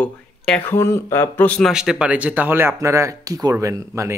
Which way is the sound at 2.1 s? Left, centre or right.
Right.